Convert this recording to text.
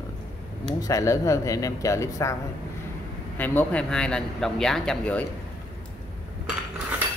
Muốn xài lớn hơn thì anh em chờ clip sau thôi. 21 22 là đồng giá 150.